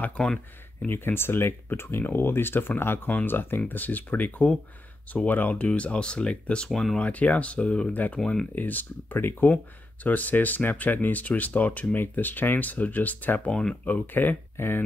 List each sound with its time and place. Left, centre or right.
0.2 s speech: centre
0.8 s speech: left
6.7 s speech: centre
7.0 s speech: left
7.9 s speech: left
8.2 s speech: centre
8.5 s speech: left
13.5 s speech: centre
13.8 s speech: left
14.6 s speech: left